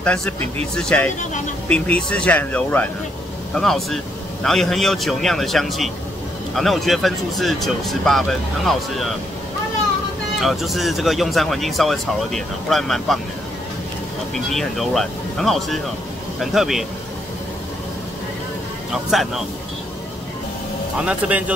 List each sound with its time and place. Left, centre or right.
0.0 s speech: centre
10.4 s speech: centre
14.3 s speech: centre
19.0 s speech: centre
21.0 s a man's voice: centre